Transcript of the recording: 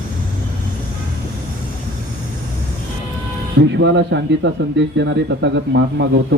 विश्वाला शांतीचा संदेश देणारे तथागत महात्मा गौतम.